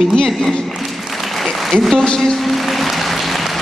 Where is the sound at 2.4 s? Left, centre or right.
Centre.